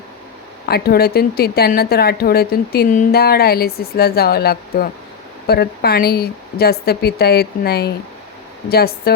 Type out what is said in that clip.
त्यांना तर आठवड्यातून तीनदा डायलिसिसला जावं लागतं. परत पाणी जास्त पिता येत नाही जास्त.